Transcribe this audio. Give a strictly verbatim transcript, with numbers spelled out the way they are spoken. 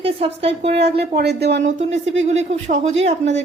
Subscribe করে রাখলে পরের দেওয়া নতুন রেসিপিগুলি খুব সহজেই আপনাদের।